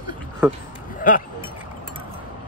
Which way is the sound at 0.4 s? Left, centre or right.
Centre.